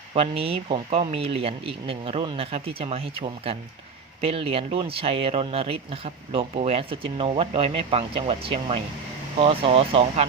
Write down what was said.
วันนี้ผมก็มีเหรียญอีกหนึ่งรุ่นนะครับ ที่จะมาให้ชมกัน เป็นเหรียญรุ่นชัยรณฤทธิ์นะครับหลวงปู่แหวนสุจินโนวัดดอยแม่ปังจังหวัดเชียงใหม่ พศ